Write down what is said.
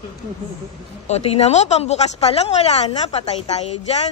O, tingnan mo, pambukas pa lang, wala na. Patay tayo dyan.